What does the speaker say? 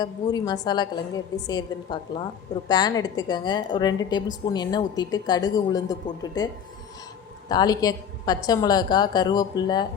பூரி மசாலா கிழங்கு எப்படி செய்கிறதுன்னு பார்க்கலாம். ஒரு பேன் எடுத்துக்கோங்க. ஒரு 2 டேபிள் ஸ்பூன் எண்ணெய் ஊற்றிட்டு கடுகு உளுந்து போட்டுட்டு தாளிக்க பச்சை மிளகா, கருவேப்பில்லை.